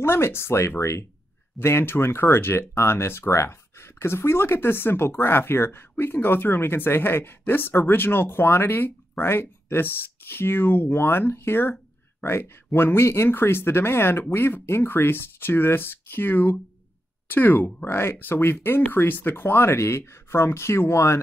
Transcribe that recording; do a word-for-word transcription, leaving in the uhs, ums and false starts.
Limit slavery than to encourage it on this graph. Because if we look at this simple graph here, we can go through and we can say, hey, this original quantity, right, this Q one here, right, when we increase the demand, we've increased to this Q two, right? So we've increased the quantity from Q one.